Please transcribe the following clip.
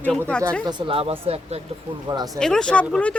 আছে। একটা আছে লাভ আছে, একটা একটা ফুল করা আছে। এগুলো সবগুলোই তো।